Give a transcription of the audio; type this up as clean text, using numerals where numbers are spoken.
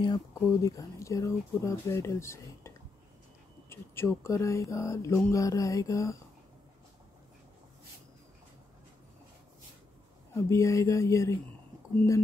मैं आपको दिखाने जा रहा हूँ पूरा ब्राइडल सेट। जो चोकर आएगा, लॉन्ग आएगा, अभी आएगा इयरिंग कुंदन।